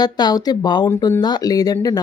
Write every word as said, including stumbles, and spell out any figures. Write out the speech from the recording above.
తాగితే బాగుంటుందా లేదంటే.